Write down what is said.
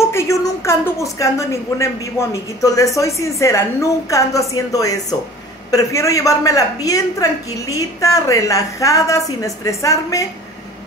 Que yo nunca ando buscando ningún en vivo, amiguitos. Les soy sincera, nunca ando haciendo eso. Prefiero llevármela bien tranquilita, relajada, sin estresarme.